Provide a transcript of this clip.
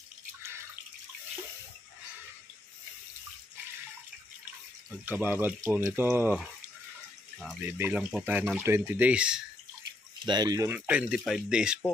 Pagkababad po nito, bibilang po tayo ng 20 days. Dahil yung 25 days po.